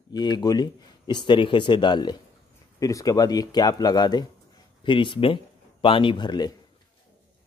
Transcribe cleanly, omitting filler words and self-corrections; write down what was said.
ये गोली इस तरीके से डाल ले, फिर उसके बाद ये कैप लगा दे, फिर इसमें पानी भर ले।